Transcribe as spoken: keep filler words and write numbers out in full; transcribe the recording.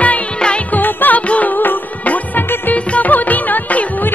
ନାଇଁ ନାଇଁ ଗୋ ବାବୁ, ମୋର୍ ସାଙ୍ଗେ ତୁଇ ସବୁଦିନ ଥିବୁ।